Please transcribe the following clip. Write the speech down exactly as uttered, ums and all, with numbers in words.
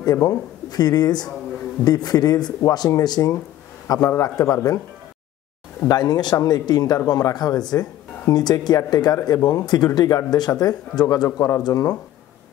এবং fridge, deep fridge, washing machine আপনারা রাখতে পারবেন। ডাইনিংয়ের সামনে একটি ইন্টারকম রাখা হয়েছে, নিচে কেয়ারটেকার এবং সিকিউরিটি গার্ডদের সাথে যোগাযোগ করার জন্য।